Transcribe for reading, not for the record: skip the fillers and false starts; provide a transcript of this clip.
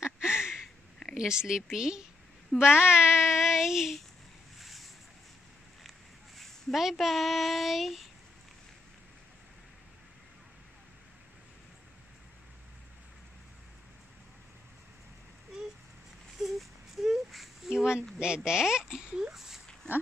Are you sleepy? Bye! Bye-bye! You want dede? Huh?